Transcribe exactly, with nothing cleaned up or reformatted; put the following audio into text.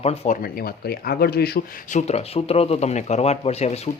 પણ ફોર્મેટની વાત કરીએ. આગળ જોઈશું સૂત્ર. સૂત્રો તો તમને કરવા જ પડશે. હવે સૂત્ર.